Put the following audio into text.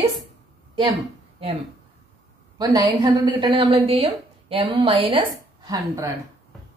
M. M. അപ്പൊ 900 കിട്ടണമെങ്കിൽ നമ്മൾ എന്ത് ചെയ്യും? M minus 100.